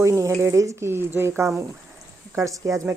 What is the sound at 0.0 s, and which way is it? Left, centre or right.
Speech, right.